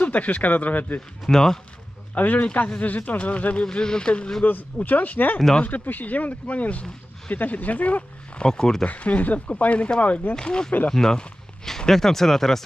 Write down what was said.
Tak przeszkadza trochę, ty. No. A wiesz, oni kasę ze życzą, żeby go uciąć, nie? No. Na przykład puścić ziemią, to chyba nie wiem, 15 tysięcy chyba? O kurde. Nie, to wkopanie ten kawałek, nie? To nie tyle. No. Jak tam cena teraz?